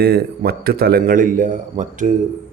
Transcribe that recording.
മറ്റ് തലങ്ങളില്ല, മറ്റ്.